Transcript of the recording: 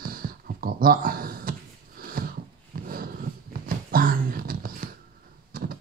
I've got that. Bang.